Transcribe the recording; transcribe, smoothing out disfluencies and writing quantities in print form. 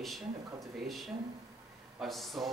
Of cultivation, of soul.